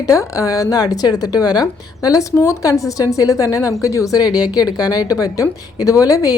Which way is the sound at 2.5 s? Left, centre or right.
Left.